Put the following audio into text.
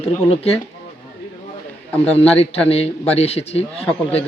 উপলক্ষে আমরা নারীর টানে বাড়ি এসেছি। সকলকে।